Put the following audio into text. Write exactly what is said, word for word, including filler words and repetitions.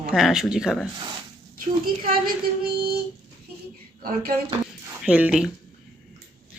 হ্যাঁ, সুজি খাবে। সুজি খাবে তুমি? কালকে আমি হেলদি।